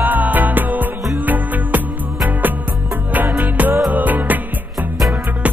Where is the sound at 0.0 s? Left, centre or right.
Right.